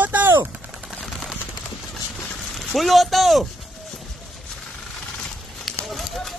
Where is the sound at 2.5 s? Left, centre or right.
Centre.